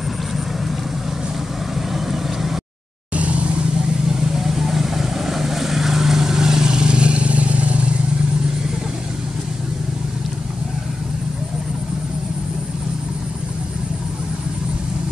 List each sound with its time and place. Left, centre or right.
3.2 s vehicle: right
4.4 s vehicle: centre; by 7.9 s right